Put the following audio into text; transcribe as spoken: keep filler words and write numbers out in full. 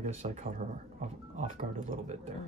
I guess I caught her off, off guard a little bit there.